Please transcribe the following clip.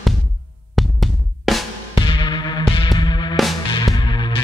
(no speech)